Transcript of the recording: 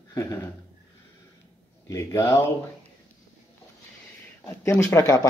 Legal. Temos para cá a